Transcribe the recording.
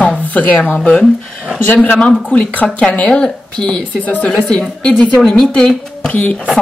Sont vraiment bonnes. J'aime vraiment beaucoup les croques cannelle. Puis c'est ça, ceux-là, c'est une édition limitée. Puis sont